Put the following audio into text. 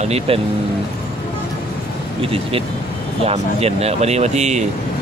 อันนี้เป็น วิถีชีวิต ยามเย็นนะวันนี้วันที่